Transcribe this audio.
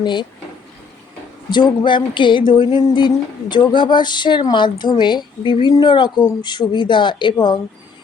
যোগব্যায়ামকে দৈনন্দিন যোগাভ্যাসের মাধ্যমে বিভিন্ন রকম সুবিধা এবং।